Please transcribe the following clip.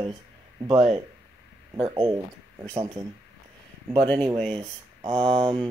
But they're old or something. But anyways,